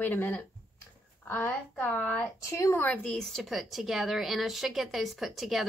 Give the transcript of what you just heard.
Wait a minute. I've got two more of these to put together, and I should get those put together.